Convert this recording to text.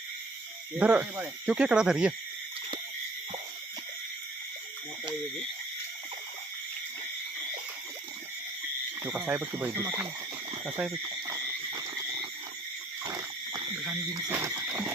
धर, तो खेकडा धर, ये. तो कसा आहे बघ की बाई, कसा आहे बघ. घाण बिन सगळं.